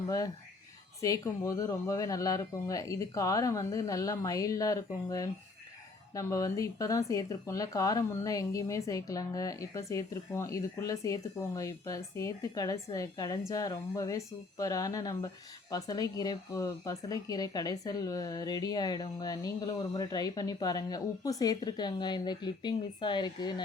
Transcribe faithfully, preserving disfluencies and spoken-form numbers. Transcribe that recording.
நம்ம சேர்க்கும்போது ரொம்பவே நல்லா இருக்குங்க. இது காரம் வந்து நல்லா மைல்டாக இருக்குங்க. நம்ம வந்து இப்போ தான் சேர்த்துருக்கோம்ல, காரம் முன்னே எங்கேயுமே சேர்க்கலங்க, இப்போ சேர்த்துருக்கோம். இதுக்குள்ளே சேர்த்துக்கோங்க. இப்போ சேர்த்து கடைச கடைஞ்சா ரொம்பவே சூப்பரான நம்ம பசலைக்கீரை பசலைக்கீரை கடைசல் ரெடி ஆகிடுங்க. நீங்களும் ஒரு முறை ட்ரை பண்ணி பாருங்கள். உப்பு சேர்த்துருக்கேங்க. இந்த கிளிப்பிங் மிஸ் ஆகிருக்கு.